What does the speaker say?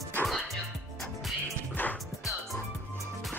4, 3, 2.